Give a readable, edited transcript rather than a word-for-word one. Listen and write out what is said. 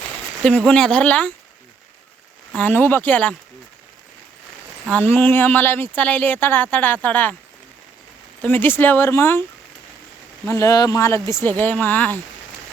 तुम्ही गुन्ह्या धरला आणि उभा केला आणि मग मी चालायले तडा तडा तडा. तुम्ही दिसल्यावर मग म्हणलं मालक दिसले गय माय.